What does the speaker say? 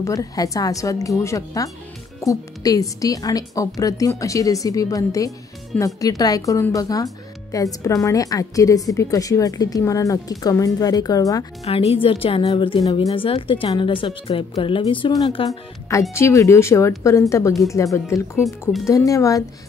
ह्याचा आस्वाद घेऊ शकता. खूप टेस्टी आणि अप्रतिम अशी रेसिपी बनते, नक्की ट्राय करून बघा. त्याचप्रमाणे आजची रेसिपी कशी वाटली ती मला नक्की कमेंटद्वारे कळवा आणि जर चॅनलवरती नवीन असाल तर चॅनलला सबस्क्राईब करायला विसरू नका. आजची व्हिडिओ शेवटपर्यंत बघितल्याबद्दल खूप खूप धन्यवाद.